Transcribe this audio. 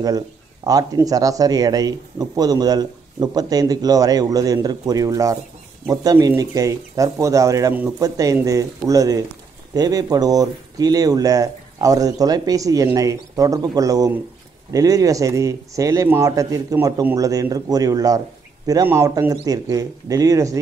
ஆட்டின் சராசரி எடை 30 முதல் 35 கிலோ வரை உள்ளது என்று கூறியுள்ளார். மொத்தம் எண்ணிக்கை தற்போது அவரிடம் 35 உள்ளது. தேவைப்படுவோர் கீழே உள்ள அவரது தொலைபேசி எண்ணை தொடர்பு கொள்ளவும். டெலிவரி வசதி சேலம் மாவட்டத்திற்கு மட்டும் உள்ளது என்று கூறியுள்ளார். பிற மாவட்டத்திற்கு டெலிவரி வசதி.